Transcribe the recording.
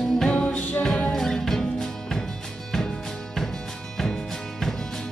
Ocean.